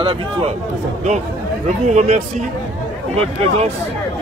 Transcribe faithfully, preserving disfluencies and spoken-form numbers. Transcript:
À la victoire. Donc, je vous remercie pour votre présence.